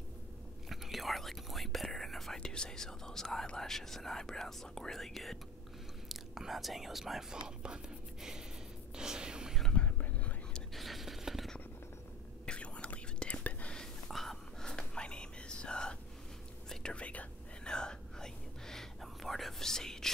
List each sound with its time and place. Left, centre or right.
0.7 s speech: centre
8.9 s a sound: centre
9.8 s whispering: left
10.7 s a sound: centre
12.4 s whispering: centre
13.7 s whispering: centre; by 17.7 s left
17.7 s whispering: centre